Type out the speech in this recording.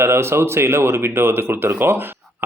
அதாவது சவுத் சைடில் ஒரு விண்டோ வந்து கொடுத்துருக்கோம்.